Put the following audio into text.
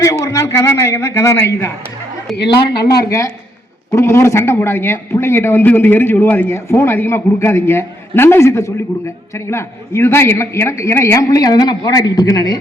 ஒரு நாள் கதாநாயகன் தான் கதாநாயகி தான். எல்லாரும் நல்லா இருங்க, குடும்பத்தோட சண்டை போடாதீங்க, பிள்ளைங்கிட்ட வந்து வந்து எரிஞ்சு விழுவாதீங்க, ஃபோன் அதிகமாக கொடுக்காதீங்க, நல்ல விஷயத்த சொல்லி கொடுங்க, சரிங்களா? இதுதான் எனக்கு, ஏன்னா என் பிள்ளைங்க அதை தான் நான் போராடிக்கிட்டு இருக்கேன் நான்.